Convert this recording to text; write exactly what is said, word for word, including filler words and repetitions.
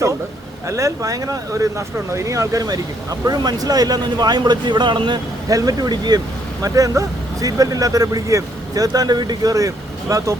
അല്ലെങ്കിൽ ഭയങ്കര ഒരു നഷ്ടമുണ്ടോ, ഇനിയും ആൾക്കാർ മരിക്കും. അപ്പോഴും മനസ്സിലായില്ല എന്ന് പറഞ്ഞ് വായും പൊളിച്ച് ഇവിടെ നടന്ന് ഹെൽമെറ്റ് പിടിക്കുകയും മറ്റേ എന്താ സീറ്റ് ബെൽറ്റ് ഇല്ലാത്തവരെ പിടിക്കുകയും ചേത്താന്റെ വീട്ടിൽ കയറുകയും.